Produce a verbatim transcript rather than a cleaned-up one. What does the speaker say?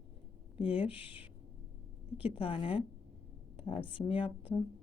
Bir, iki tane tersimi yaptım.